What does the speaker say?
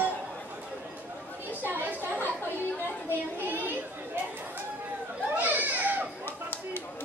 Please shout extra hard for you guys today, okay?